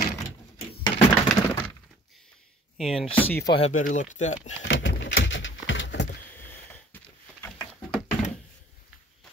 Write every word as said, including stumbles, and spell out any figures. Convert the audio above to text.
And see if I have better luck with that.